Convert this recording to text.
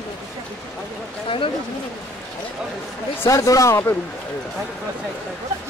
Sir थोड़ा वहाँ पे रुक।